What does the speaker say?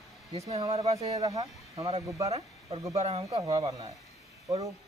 जिसमें हमारे पास ये रहा हमारा गुब्बारा, और गुब्बारा हमको हवा भरना है। और